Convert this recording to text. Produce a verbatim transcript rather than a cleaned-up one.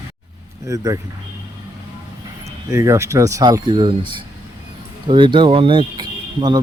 এই দেখেন এই গাছটার ছাল কীভাবে নিচ্ছে। তো এটা অনেক মানে।